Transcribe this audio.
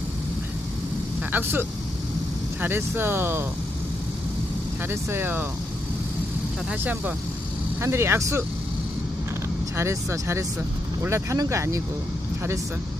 자, 악수. 잘했어. 잘했어요. 자, 다시 한번. 하늘이 악수. 잘했어, 잘했어. 올라타는 거 아니고. 잘했어.